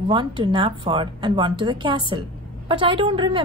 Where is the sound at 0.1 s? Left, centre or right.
Centre.